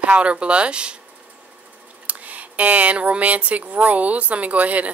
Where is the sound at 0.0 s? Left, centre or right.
Right.